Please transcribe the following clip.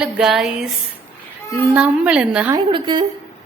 Guys, നമ്മൾ ഇന്ന് hi കൊടുക്ക്.